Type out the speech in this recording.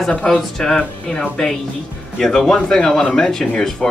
As opposed to, you know, Baiyi. Yeah, the one thing I want to mention here as far